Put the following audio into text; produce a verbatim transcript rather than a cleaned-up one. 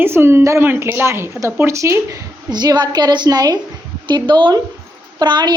सुंदर म्हटलेलं आहे. आता पुढची जी वाक्यरचना आहे ती दोन प्राणी.